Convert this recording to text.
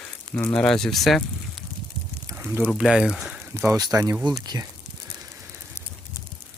Ну, наразі все. Доробляю два останні вулики.